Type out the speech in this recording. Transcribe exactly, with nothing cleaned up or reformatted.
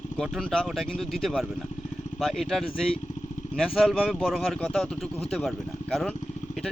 গঠনটা ওটা কিন্তু দিতে পারবে না, বা এটার যেই ন্যাচারালভাবে বড় হওয়ার কথা অতটুকু হতে পারবে না, কারণ এটা।